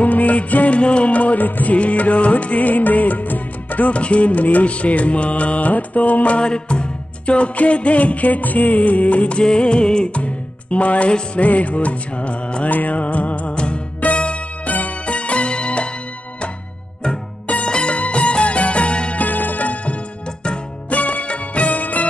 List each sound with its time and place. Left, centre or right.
0.0 s music: left
6.4 s music: left
9.4 s music: left
11.4 s music: left
12.6 s music: left
17.6 s music: left
19.2 s music: left
20.9 s music of bollywood: left